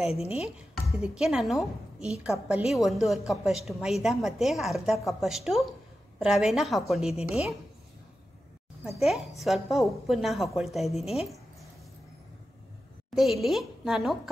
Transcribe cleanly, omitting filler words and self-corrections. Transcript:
ಇದ್ದೀನಿ. ಇದಕ್ಕೆ ನಾನು ಈ ಕಪ್ಪಲ್ಲಿ 1.5 ಕಪ್ಪಷ್ಟು ಮೈದಾ ಮತ್ತು ಅರ್ಧ ಕಪ್ಪಷ್ಟು ರವೆನ ಹಾಕ್ಕೊಂಡಿದ್ದೀನಿ. ಮತ್ತು ಸ್ವಲ್ಪ ಉಪ್ಪನ್ನು ಹಾಕ್ಕೊಳ್ತಾ ಇದ್ದೀನಿ. ಮತ್ತು ಇಲ್ಲಿ ನಾನು